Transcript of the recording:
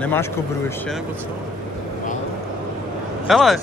Nemáš kobru ještě, nebo co? Hele!